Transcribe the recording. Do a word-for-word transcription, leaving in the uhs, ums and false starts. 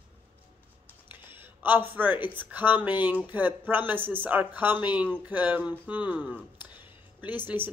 Offer, it's coming, uh, promises are coming. Um, hmm. Please listen.